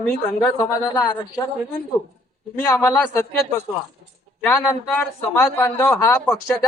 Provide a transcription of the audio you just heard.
आम्ही धनगर समाजाला आरक्षण मिळवून देऊ, तुम्ही आम्हाला सत्तेत बसवा. त्यानंतर समाज बांधव हा पक्षाच्या.